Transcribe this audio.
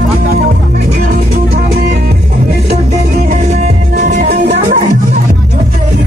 (no speech)